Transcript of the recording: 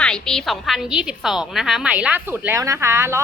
ม่ปี 2022 นะคะ ใหม่ล่าสุดแล้วนะคะล้อ